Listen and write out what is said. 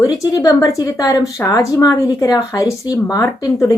ഒരു ചിരി ബമ്പർ ചിരി താരം ഷാജി മാവേലിക്കര, ഹരിശ്രീ മാർട്ടിൻ തുടങ്ങി.